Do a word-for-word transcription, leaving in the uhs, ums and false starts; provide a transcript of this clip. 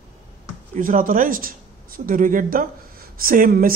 User authorized. So there we get the same message.